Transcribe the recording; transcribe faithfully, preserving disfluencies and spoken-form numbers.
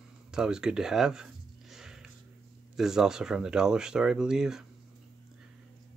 It's always good to have. This is also from the dollar store, I believe.